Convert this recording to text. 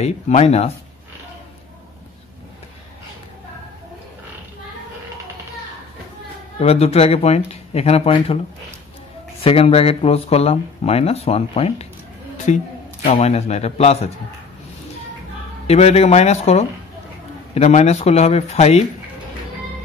Minus, এবার দুটোর আগে পয়েন্ট, এখানে পয়েন্ট হলো, second bracket close করলাম, মাইনাস 1.3, মাইনাস না, এটা প্লাস আছে। এবার এটাকে মাইনাস করো, এটা মাইনাস করলে হবে 5।